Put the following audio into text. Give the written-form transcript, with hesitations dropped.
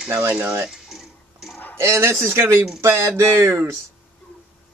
Now I know it. And this is gonna be bad news.